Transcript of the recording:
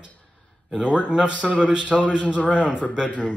And there weren't enough son of a bitch televisions around for bedroom